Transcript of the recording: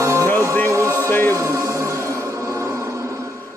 Nothing will save us now.